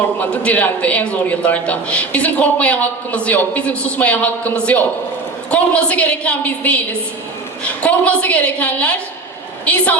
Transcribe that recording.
Korkmadı, direndi en zor yıllarda. Bizim korkmaya hakkımız yok, bizim susmaya hakkımız yok. Korkması gereken biz değiliz. Korkması gerekenler insan.